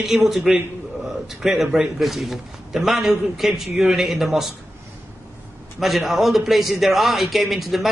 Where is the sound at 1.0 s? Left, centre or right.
Centre.